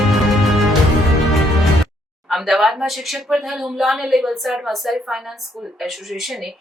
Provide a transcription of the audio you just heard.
અમદાવાદમાં શિક્ષક પર થયેલ હુમલાને લઈ વલસાડમાં self finance school એસોસિએશને.